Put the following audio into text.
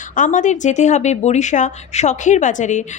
আমাদের যেতে হবে বড়িশা শখের বাজারে।